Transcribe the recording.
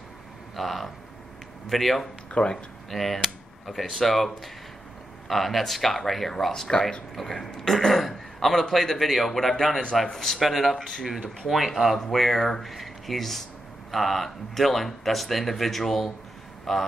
video? Correct. And okay, so and that's Scott right here, Ross, Scott. Right? Okay. I'm going to play the video. What I've done is I've sped it up to the point of where he's Dylan, that's the individual.